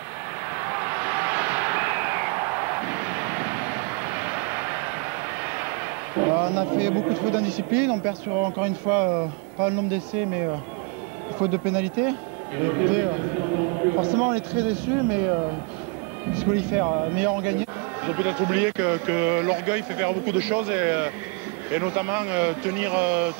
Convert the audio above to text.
On a fait beaucoup de fautes d'indiscipline, on perd sur, encore une fois, pas le nombre d'essais, mais faute de pénalité. Et écoutez, forcément, on est très déçus, mais qu'est-ce qu'on y faire? Meilleur en gagner. Ils ont peut-être oublié que l'orgueil fait faire beaucoup de choses et notamment tenir.